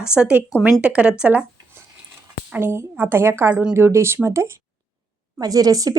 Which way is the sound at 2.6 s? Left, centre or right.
Right.